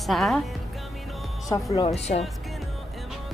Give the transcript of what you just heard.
Sa floor. So,